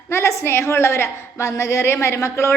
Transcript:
നല്ല സ്നേഹമുള്ളവരാ. വന്നു കയറിയ മരുമക്കളോട്.